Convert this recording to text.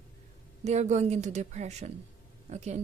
They are going into depression. Okay.